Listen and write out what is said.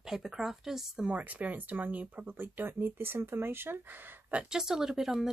Papercrafters. The more experienced among you probably don't need this information, but just a little bit on the